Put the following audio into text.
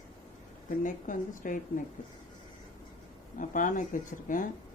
இப்போ நெக் வந்து straight neck. நான் பா நெக் வச்சுருக்கேன்.